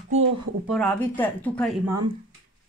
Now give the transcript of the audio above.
Lahko uporabite, tukaj imam.